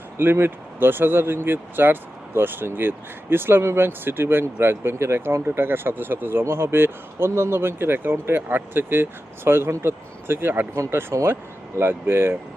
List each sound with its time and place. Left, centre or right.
0.2 s speech: right
10.8 s speech: right